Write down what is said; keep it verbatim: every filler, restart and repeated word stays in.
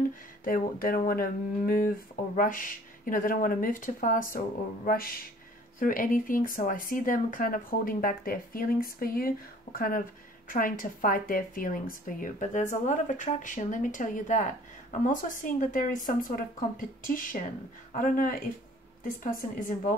They, they don't want to move or rush. You know, they don't want to move too fast or, or rush through anything. So I see them kind of holding back their feelings for you, or kind of trying to fight their feelings for you. But there's a lot of attraction, let me tell you that. I'm also seeing that there is some sort of competition. I don't know if this person is involved.